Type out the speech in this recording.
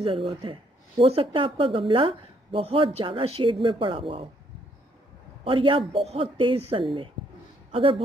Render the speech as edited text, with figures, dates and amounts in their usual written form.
ज़रूरत है। हो सकता है आपका गमला बहुत ज़्यादा शेड में पड़ा हुआ हो और या बहुत तेज़ सन में। अगर।